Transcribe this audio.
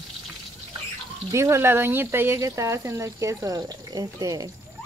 Dijo la doñita ayer que estaba haciendo el queso.